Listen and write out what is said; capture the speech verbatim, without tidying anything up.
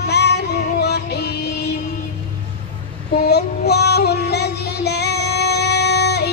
الرحمن الرحيم. هو الله الذي لا.